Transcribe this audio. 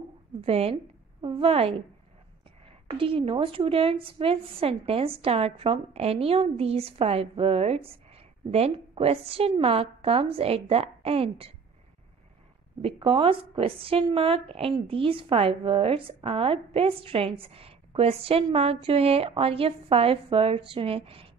When, why. Do you know, students, when sentence start from any of these five words, then question mark comes at the end. Because question mark and these five words are best friends. Question mark जो है और ये five words जो है,